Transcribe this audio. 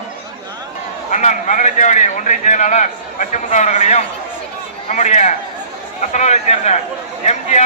அண்ணன் மகரஞ்சாவடி ஒன்றிய செயலாளர் பச்சமுத்து அவர்களையும், நம்முடைய அத்தனூரை சேர்ந்த எம்ஜிஆர்.